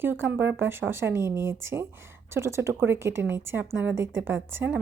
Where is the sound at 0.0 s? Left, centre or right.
Right.